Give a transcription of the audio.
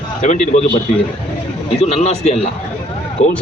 17ಗೆ ಹೋಗಿ ಬರ್ತೀವಿ. ಇದು ನನ್ನ ಆಸ್ತಿ ಅಲ್ಲ. ಕೌನ್ಸಿಲ್.